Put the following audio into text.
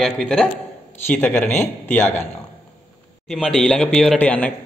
විතර ශීතකරණයේ තියාගන්නවා. ඉතින් මට ඊළඟ පියවරට යන්න.